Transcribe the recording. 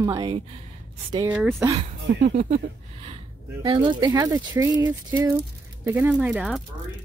My stairs. Oh, yeah. And look, they have the trees too. They're gonna light up.